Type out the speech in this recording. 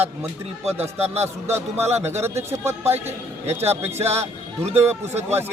मंत्रीपद असताना सुद्धा तुम्हाला नगराध्यक्षपद पाहिजे. याच्यापेक्षा दुर्दैव पुसदवासी.